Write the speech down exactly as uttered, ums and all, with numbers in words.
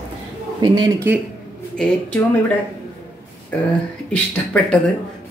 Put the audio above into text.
പിന്നെ എനിക്ക് ഏറ്റവും ഇവിടെ ഇഷ്ടപ്പെട്ടത്.